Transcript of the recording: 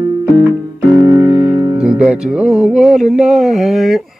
Then back to, oh, what a night.